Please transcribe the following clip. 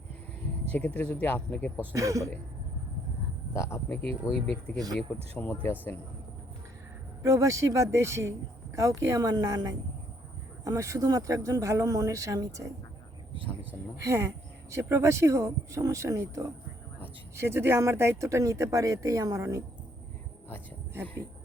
সেক্ষেত্রে যদি আপনাকে পছন্দ করে, তা আপনি কি ওই ব্যক্তিকে বিয়ে করতে সম্মতি আছেন? প্রবাসী বা দেশি কাউকে আমার না নাই, আমার শুধুমাত্র একজন ভালো মনের স্বামী চাই। স্বামী চান না? হ্যাঁ, সে প্রবাসী হোক, সমস্যা নেই তো। আচ্ছা। সে যদি আমার দায়িত্বটা নিতে পারে, এতেই আমার অনেক আচ্ছা। হ্যাপি।